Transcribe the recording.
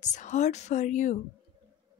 It's hard for you.